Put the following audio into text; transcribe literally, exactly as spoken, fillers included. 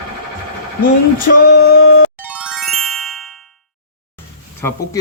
뭉쳐. 자, 뽑기.